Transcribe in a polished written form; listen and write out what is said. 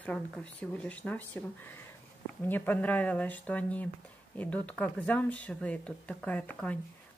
Франков всего лишь навсего. Мне понравилось, что они идут как замшевые. Тут такая ткань.